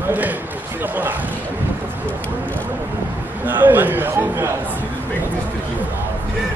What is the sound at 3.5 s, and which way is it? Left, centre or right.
A man's voice, right.